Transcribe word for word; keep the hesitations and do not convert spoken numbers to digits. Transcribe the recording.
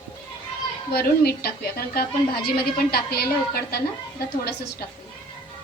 वरून मीठ टाकूया, कारण का आपण भाजीमध्ये पण टाकलेलं आहे उकडताना, आता थोडंसंच टाकूया.